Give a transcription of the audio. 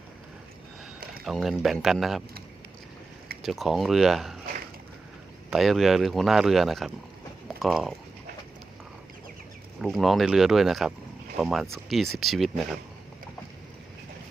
เอาเงินแบ่งกันนะครับ เจ้าของเรือ ไตเรือหรือหัวหน้าเรือนะครับ ก็ ลูกน้องในเรือด้วยนะครับ ประมาณสัก20ชีวิตนะครับ